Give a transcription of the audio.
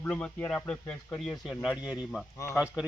Problem અત્યારે આપણે face કરીએ છીએ નાળિયેરીમાં, ખાસ કરી.